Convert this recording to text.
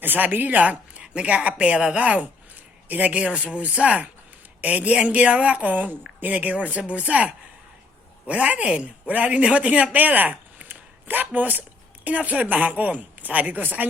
Ang sabi nila, may kakapera raw. Ilagay ko sa bulsa. Eh di ang ginawa ko, nilagay ko sa bulsa. Wala rin. Wala rin dumating na pera. Tapos, inobserbahan ko. Sabi ko sa kanya,